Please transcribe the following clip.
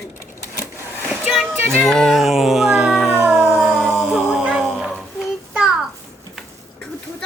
짠짜잔. 우와. 있다. 그 도장.